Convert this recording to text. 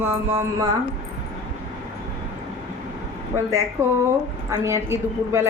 মাম্মা বল, দেখো আমি আজকে দুপুরবেলা।